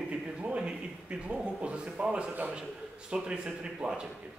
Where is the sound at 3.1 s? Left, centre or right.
Centre.